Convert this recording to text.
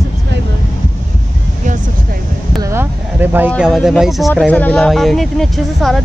Subscriber, your subscriber लगा। अरे भाई क्या बात है भाई, सब्सक्राइबर मिला भाई। आपने इतने अच्छे से सारा।